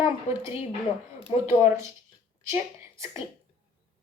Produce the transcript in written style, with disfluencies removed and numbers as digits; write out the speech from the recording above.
Нам потрібно моторчик.